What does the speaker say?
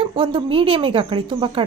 ಒಂದು ಮೀಡಿಯಮಿಗೆ ಹಾಕೊಳ್ಳಿ, ತುಂಬ.